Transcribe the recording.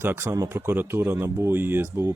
Так само прокуратура, НАБУ і СБУ.